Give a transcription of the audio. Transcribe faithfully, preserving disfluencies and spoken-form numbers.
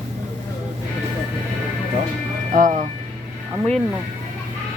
Ito? Oo. Amuyin mo.